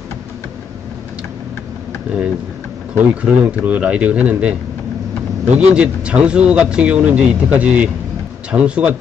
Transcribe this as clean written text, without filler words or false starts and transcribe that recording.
예, 거의 그런 형태로 라이딩을 했는데, 여기 이제 장수 같은 경우는 이제 이때까지 장수가.